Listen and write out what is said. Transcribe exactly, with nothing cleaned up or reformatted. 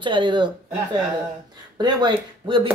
Tear it up. Tear it up. But anyway, we'll be.